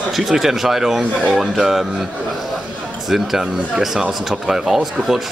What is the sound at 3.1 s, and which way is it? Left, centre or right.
A man's voice, centre.